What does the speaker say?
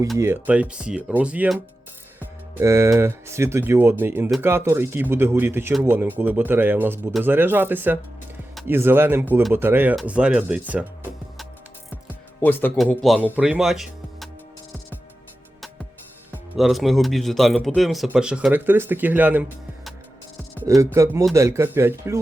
Є Type-C роз'єм, світодіодний індикатор, який буде горіти червоним, коли батарея у нас буде заряджатися, і зеленим, коли батарея зарядиться. Ось такого плану приймач. Зараз ми його більш детально подивимося. Перші характеристики глянемо. Модель К5.